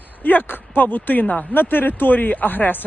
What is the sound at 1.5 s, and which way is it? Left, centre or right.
Speech, left.